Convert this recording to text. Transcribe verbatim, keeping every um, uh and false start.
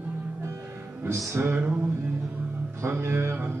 Le seul envie, première.